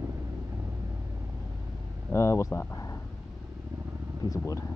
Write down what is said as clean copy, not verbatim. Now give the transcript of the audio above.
What's that? Piece of wood.